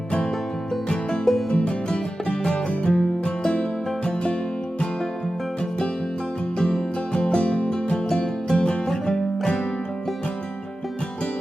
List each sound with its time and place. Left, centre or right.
0.9 s music: centre
6.6 s music: centre
8.9 s music: centre